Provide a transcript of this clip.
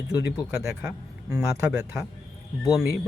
জুড়ি পোকা দেখা, মাথা ব্যথা, বমি।